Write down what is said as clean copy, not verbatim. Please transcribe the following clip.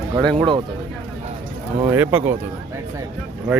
గడెం కూడా అవుతుంది. ఏ పక్క అవుతుంది? రైట్.